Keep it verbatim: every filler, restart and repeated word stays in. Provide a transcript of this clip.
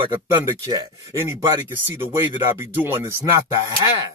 Like a thundercat. Anybody can see the way that I be doing it's not the half.